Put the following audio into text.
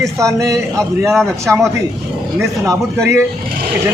પાકિસ્તાનને આ દુનિયાના નકશામાંથી નેસ્ત નાબૂદ કરીએ કે જેના.